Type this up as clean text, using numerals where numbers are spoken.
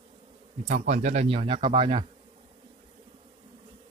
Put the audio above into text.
Bên trong còn rất là nhiều nha các bác nha.